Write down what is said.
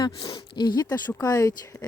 І Гіта шукають.